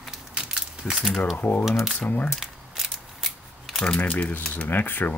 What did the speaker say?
This thing got a hole in it somewhere? Or maybe this is an extra one.